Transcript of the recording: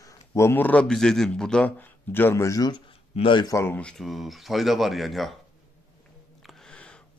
Ve murra bi Zeydin. Burada car mecrur naib fail olmuştur. Fayda var yani ha.